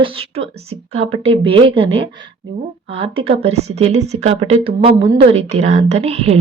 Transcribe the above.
ಅಷ್ಟು ಸಿಕ್ಕಾಪಟ್ಟೆ ಬೇಗನೆ ನೀವು ಆರ್ಥಿಕ ಪರಿಸ್ಥಿತಿಯಲ್ಲಿ ಸಿಕ್ಕಾಪಟ್ಟೆ ತುಂಬ ಮುಂದುವರಿತೀರಾ ಅಂತಲೇ ಹೇಳಿ.